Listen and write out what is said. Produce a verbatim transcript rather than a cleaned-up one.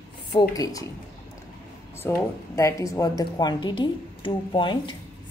four kilograms. So that is what the quantity, two point.